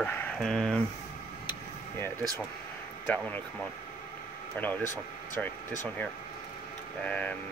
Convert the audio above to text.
Yeah, this one, that one will come on. Or no, this one, sorry, this one here.